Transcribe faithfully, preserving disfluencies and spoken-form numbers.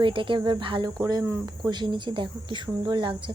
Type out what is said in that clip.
এটাকে এবার ভালো করে কষিয়ে নিচ্ছি। দেখো কি সুন্দর লাগছে।